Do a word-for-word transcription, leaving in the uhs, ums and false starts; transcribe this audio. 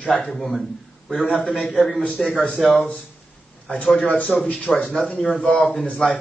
Attractive woman. We don't have to make every mistake ourselves. I told you about Sophie's Choice. Nothing you're involved in is life.